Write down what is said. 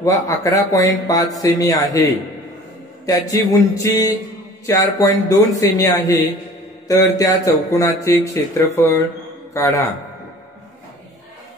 व 11.5 सेमी आहे. त्याची उंची 4.2 सेमी आहे. तर त्या चौकोनाचे क्षेत्रफळ काढा.